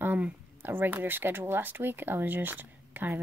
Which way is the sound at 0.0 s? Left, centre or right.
Right.